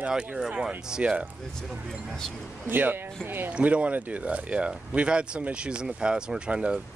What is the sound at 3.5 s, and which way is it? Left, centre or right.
Speech, right.